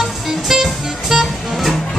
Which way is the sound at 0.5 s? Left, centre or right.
Centre.